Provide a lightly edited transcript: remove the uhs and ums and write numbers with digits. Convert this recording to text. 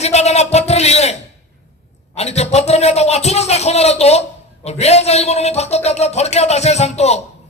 दादांना पत्र लिहिलंय आणि ते पत्र मी आता वाचूनच दाखवणार होतो, पण वेळ जाईल म्हणून मी फक्त त्यातला थोडक्यात असे सांगतो.